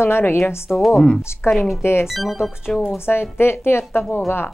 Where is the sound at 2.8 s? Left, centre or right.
Left.